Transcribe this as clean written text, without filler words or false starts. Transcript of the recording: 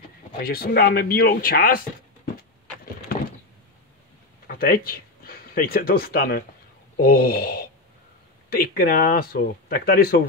Takže sundáme bílou část. A teď se to stane. Oh, ty kráso. Tak tady jsou.